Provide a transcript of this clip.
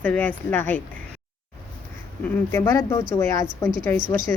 वास्तव्याला आहेत. त्या भरतभाऊचं वय आज 45 वर्ष.